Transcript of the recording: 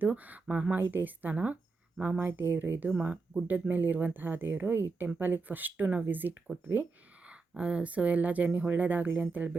ಇದು ಮಹಮ್ಮಾಯಿ ದೇವಸ್ಥಾನ, ಮಹಮ್ಮಾಯಿ ದೇವರು. ಇದು ಗುಡ್ಡದ ಮೇಲೆ ಇರುವಂತಹ ದೇವರು. ಈ ಟೆಂಪಲಿಗೆ ಫಸ್ಟು ನಾವು ವಿಸಿಟ್ ಕೊಟ್ವಿ. ಸೊ ಎಲ್ಲ ಜರ್ನಿ ಒಳ್ಳೇದಾಗಲಿ ಅಂತೇಳಿ.